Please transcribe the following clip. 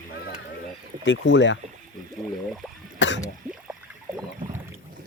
ตีคู่เลยอะ ตีคู่เลย